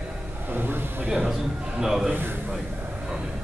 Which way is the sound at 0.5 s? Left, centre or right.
Right.